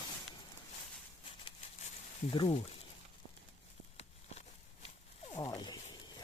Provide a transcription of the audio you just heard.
Другий. Ой.